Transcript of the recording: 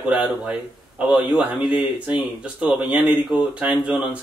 कुराहरू भए। अब यो हामीले चाहिँ जस्तो अब यहाँनिरको टाइम जोन अनुसार।